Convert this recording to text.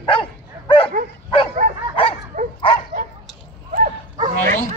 Bravo.